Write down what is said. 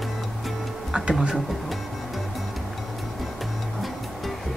合ってます？ここ。